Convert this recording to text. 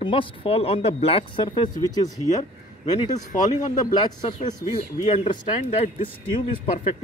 Must fall on the black surface, which is here. When it is falling on the black surface, we understand that this tube is perfectly